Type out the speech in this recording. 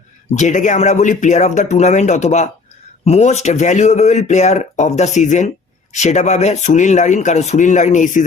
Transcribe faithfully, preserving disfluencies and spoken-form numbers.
যেটাকে আমরা বলি player of the tournament অথবা most valuable player of the season, সেটা পাবে সুনীল নারিন, কারণ সুনীল নারিন এই সিজন।